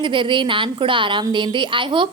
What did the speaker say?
ರೀ? ನಾನು ಕೂಡ ಆರಾಮದೇನ್ರಿ. I hope.